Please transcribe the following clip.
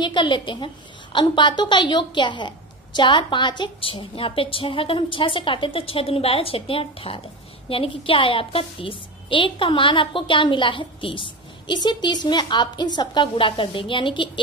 ये कर लेते हैं। अनुपातों का योग क्या है, 4 5 1 6, यहाँ पे 6 है, अगर हम 6 से काटे तो 6 दूनी 12, 6 3 18, यानी कि क्या आया आपका 30। एक का मान आपको क्या मिला है 30। इसी 30 में आप इन सबका गुणा कर देंगे, यानी कि।